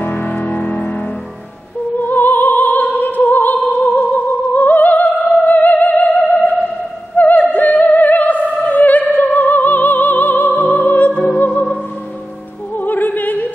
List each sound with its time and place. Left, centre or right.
0.0 s music: left
2.0 s opera: left
3.8 s music: left
7.2 s opera: left
10.5 s music: left
12.7 s opera: left